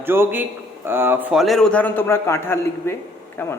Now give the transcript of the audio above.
যৌগিক ফলের উদাহরণ তোমরা কাঁঠাল লিখবে, কেমন?